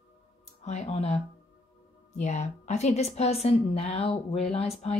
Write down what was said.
High honor. Yeah, I think this person now realized,